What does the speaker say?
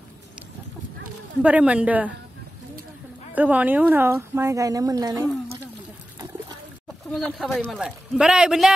बोरै मोनदो गोबावनि उनाव माइ गायनो मोननानै? मोजां थाबाय मालाय। बोरै मोनदों?